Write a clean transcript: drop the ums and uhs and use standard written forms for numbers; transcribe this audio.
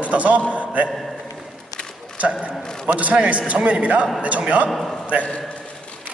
붙어서 네. 자, 먼저 촬영하겠습니다. 정면입니다. 네, 정면. 네.